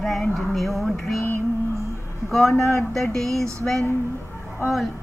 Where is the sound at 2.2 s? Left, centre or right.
Centre.